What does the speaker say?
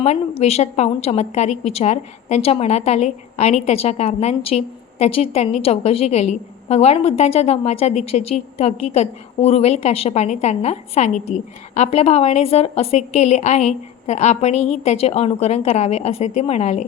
श्रमण वेशात पाहून चमत्कारिक विचार त्यांच्या मनात आले आणि त्याच्या कारणांची त्यांनी चौकशी केली. भगवान बुद्धांच्या धम्माच्या दीक्षेची हकीकत उरुवेल काश्यपाने त्यांना सांगितली. आपल्या भावाने जर असे केले आहे तर आपणही त्याचे अनुकरण करावे असे ते म्हणाले.